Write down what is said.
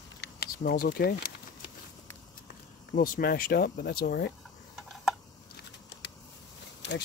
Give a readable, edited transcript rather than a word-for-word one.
Smells okay. A little smashed up, but that's all right.